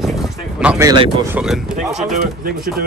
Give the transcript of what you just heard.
Not me, like, but fucking. You think we should do it? You think we should do it?